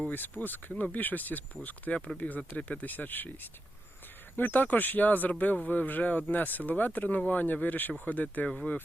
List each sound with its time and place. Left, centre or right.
0.1 s speech: left